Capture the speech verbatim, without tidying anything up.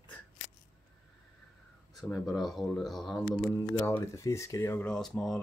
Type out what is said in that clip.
Som jag bara håller, har hand om. Men jag har lite fisk i och glasmal.